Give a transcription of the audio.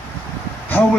How